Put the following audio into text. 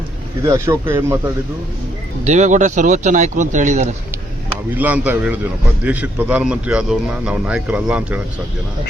ಇದೇ ಅಶೋಕ ಏನ್ ಮಾತಾಡಿದ್ರು? ದೇವೇಗೌಡರ ಸರ್ವೋಚ್ಚ ನಾಯಕರು ಅಂತ ಹೇಳಿದ್ದಾರೆ. ನಾವಿಲ್ಲ ಅಂತ ಹೇಳಿದ್ವಿನಪ್ಪ. ದೇಶಕ್ಕೆ ಪ್ರಧಾನಮಂತ್ರಿ ಆದವ್ರನ್ನ ನಾವು ನಾಯಕರಲ್ಲ ಅಂತ ಹೇಳಕ್ ಸಾಧ್ಯನಾ?